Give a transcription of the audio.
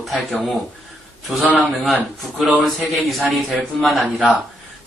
못할 경우 조선왕릉은 부끄러운 세계유산이 될 뿐만 아니라.